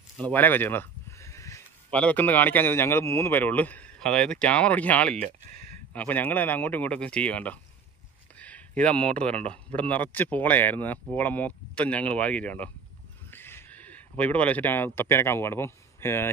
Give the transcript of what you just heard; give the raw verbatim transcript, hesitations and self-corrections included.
നമ്മൾ വല വെച്ചിരുന്നത് വല വെക്കുന്നത് കാണിക്കാൻ ഞങ്ങൾ മൂന്ന് പേരേ ഉള്ളൂ. അതായത് ക്യാമറ പിടിക്കാൻ ആളില്ല. അപ്പോൾ ഞങ്ങൾ തന്നെ അങ്ങോട്ടും ഇങ്ങോട്ടൊക്കെ ചെയ്യുക കണ്ടോ. ഇതാ മോട്ടർ തരണ്ടോ, ഇവിടെ നിറച്ച് പോളയായിരുന്നു. ആ പോള മൊത്തം ഞങ്ങൾ വാരി കണ്ടോ. അപ്പോൾ ഇവിടെ വല വെച്ചിട്ട് തപ്പിയിറക്കാൻ പോവാണ്. അപ്പം.